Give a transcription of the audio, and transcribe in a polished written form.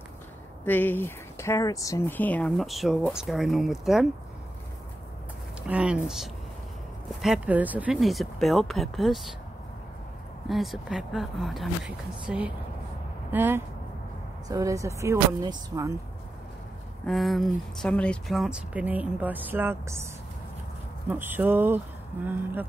The carrots in here, I'm not sure what's going on with them. And the peppers, I think these are bell peppers. There's a pepper. Oh, I don't know if you can see it there. So there's a few on this one. Some of these plants have been eaten by slugs. Not sure. Look.